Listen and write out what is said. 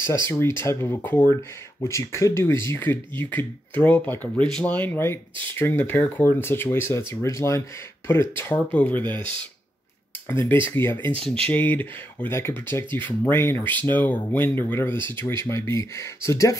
Accessory type of a cord. What you could do is you could throw up like a ridge line, right? String the paracord in such a way so that's a ridge line, put a tarp over this, and then basically you have instant shade, or that could protect you from rain or snow or wind or whatever the situation might be. So definitely.